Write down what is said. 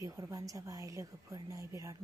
बिहरबानो जाबाय लोगोफोर। नै बिराद।